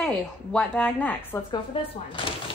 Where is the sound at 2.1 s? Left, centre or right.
Left.